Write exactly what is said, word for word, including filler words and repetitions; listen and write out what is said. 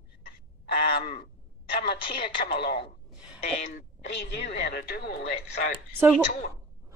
Um, Tamatea come along, and he knew how to do all that. So, he So what, taught.